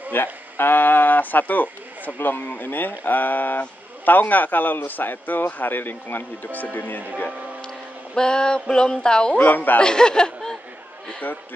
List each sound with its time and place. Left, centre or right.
0.1 s speech: left
7.2 s speech: centre
9.4 s speech: left
9.8 s speech: centre